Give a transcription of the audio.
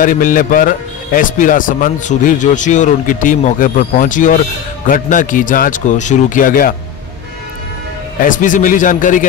मिलने पर एसपी राजसमंद सुधीर जोशी और उनकी टीम मौके पर पहुंची और घटना की जांच को शुरू किया गया। एसपी से मिली जानकारी के